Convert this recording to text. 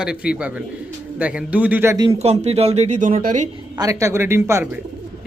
Free পাবেন। দেখেন দুইটা ডিম কমপ্লিট অলরেডি দোনোটারই, আরেকটা করে ডিম পারবে।